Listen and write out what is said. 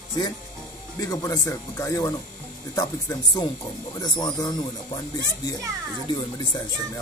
See? Big up on yourself because you know the topics them soon come. But I just want to know upon this day is the day when I decide to.